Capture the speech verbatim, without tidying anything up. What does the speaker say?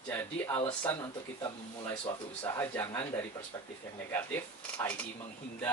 Jadi alasan untuk kita memulai suatu usaha jangan dari perspektif yang negatif, i e menghindari.